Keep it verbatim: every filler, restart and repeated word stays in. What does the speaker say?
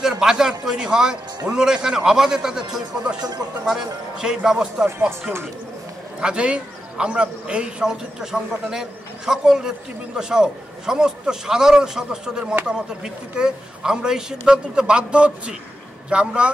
বাজার তৈরি হয়, অন্যরা এখানে অবাধে তাদের ছবি প্রদর্শন করতে পারেন, সেই ব্যবস্থার পক্ষে উনি। কাজেই আমরা এই চলচ্চিত্র সংগঠনের সকল নেতৃবৃন্দ সহ সমস্ত সাধারণ সদস্যদের মতামতের ভিত্তিতে আমরা এই সিদ্ধান্ত নিতে বাধ্য হচ্ছি যে আমরা।